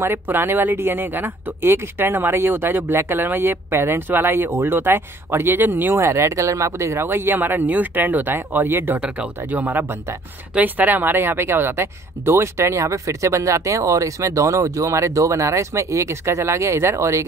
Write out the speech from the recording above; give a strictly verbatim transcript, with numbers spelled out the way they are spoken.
हमारे पुराने वाले डीएनए का ना, तो एक स्ट्रैंड हमारा ये होता है जो ब्लैक कलर में, ये पेरेंट्स वाला ये ओल्ड होता है, और ये जो न्यू है रेड कलर में आपको दिख रहा होगा, ये हमारा न्यू स्ट्रैंड होता है और ये डॉटर का होता है जो हमारा बनता है। तो इस तरह हमारे यहाँ पे क्या हो जाता है, दो स्ट्रैंड यहाँ पे फिर से बन जाते हैं और इसमें दोनों जो हमारे दो बना रहा है, इसमें एक इसका चला गया इधर और एक।